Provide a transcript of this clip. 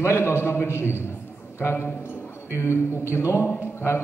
Фестивале должна быть жизнь, как и у кино, как